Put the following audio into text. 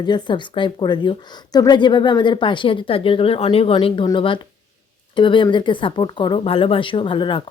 দিও, সাবস্ক্রাইব করে দিও। তোমরা যেভাবে আমাদের পাশে আছো তার জন্য তোমাদের অনেক অনেক ধন্যবাদ। এভাবে আমাদেরকে সাপোর্ট করো, ভালোবাসো, ভালো রাখো।